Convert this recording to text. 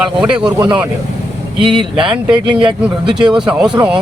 వాళ్ళకి ఒకటే కోరుకుంటున్నామండి, ఈ ల్యాండ్ టైటిలింగ్ యాక్ట్ని రద్దు చేయవలసిన అవసరం.